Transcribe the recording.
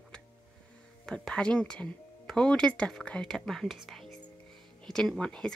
But Paddington pulled his duffle coat up round his face. He didn't want his